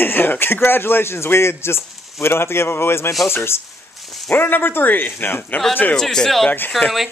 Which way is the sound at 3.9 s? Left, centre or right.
Centre.